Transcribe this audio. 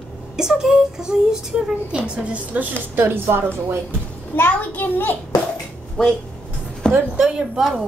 It's okay, because we used two of everything. So let's just throw these bottles away. Now we can mix. Wait, throw your bottle.